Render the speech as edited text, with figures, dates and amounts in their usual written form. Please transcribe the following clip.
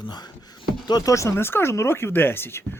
То точно не скажу, ну років 10.